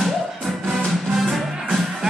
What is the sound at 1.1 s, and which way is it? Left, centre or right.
Music, centre.